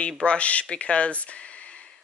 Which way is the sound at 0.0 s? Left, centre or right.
Left.